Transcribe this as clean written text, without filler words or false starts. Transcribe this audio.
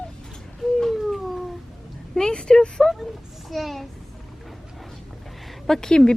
Ne istiyorsun? Bakayım bir.